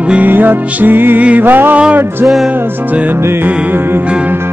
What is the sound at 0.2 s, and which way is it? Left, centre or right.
Music, right.